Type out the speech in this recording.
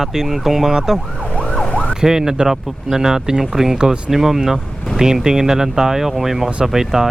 Natin tong mga to. Okay, na-drop off na natin yung crinkles ni ma'am, no? Tingin-tingin na lang tayo kung may makasabay tayo.